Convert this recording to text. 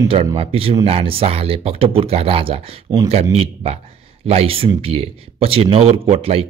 नियन्त्रणमा पृथ्वीनारायण शाहले भक्तपुरका राजा उनका मितबालाई सुम्पिए। पछि नगरकोटलाई।